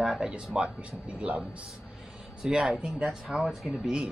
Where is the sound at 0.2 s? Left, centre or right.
Centre.